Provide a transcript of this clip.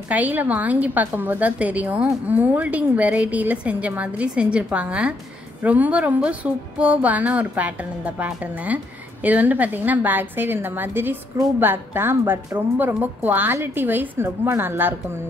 கையில் வாங்கி பார்க்கும்போது தான் தெரியும், மோல்டிங் வெரைட்டியில் செஞ்ச மாதிரி செஞ்சுருப்பாங்க. ரொம்ப ரொம்ப சூப்பர்பான ஒரு பேட்டர்ன் இந்த பேட்டர்னு. இது வந்து பார்த்திங்கன்னா பேக் சைடு இந்த மாதிரி ஸ்க்ரூ பேக் தான். பட் ரொம்ப ரொம்ப குவாலிட்டி வைஸ் ரொம்ப நல்லாயிருக்கும்.